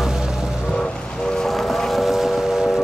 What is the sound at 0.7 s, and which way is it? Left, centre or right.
Train, centre.